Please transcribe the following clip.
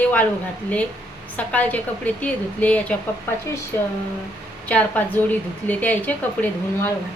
वाळू घातले. सकाळचे कपडे ते धुतले, याच्या पप्पाचे 4-5 जोडी धुतले, त्याचे कपडे धुवून वाळू घातले.